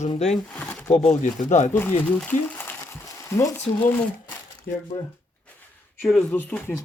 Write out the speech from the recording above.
День побалдіти. Да, і тут є гілки, але в цілому, якби через доступність.